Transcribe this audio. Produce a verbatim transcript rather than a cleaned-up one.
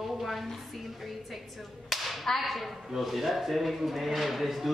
One, scene three, take two. Action. Yo, did I tell you, man, this dude?